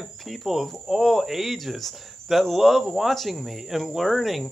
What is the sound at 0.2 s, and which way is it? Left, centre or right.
Speech, centre.